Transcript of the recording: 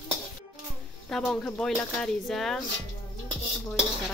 Tabok hwnkhe boila karijak, boila.